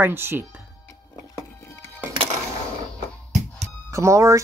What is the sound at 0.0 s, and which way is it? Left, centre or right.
Speech, right.